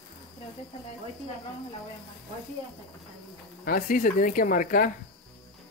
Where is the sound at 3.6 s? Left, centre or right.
Left.